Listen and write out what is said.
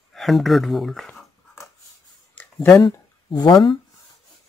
100 volt. Then 1.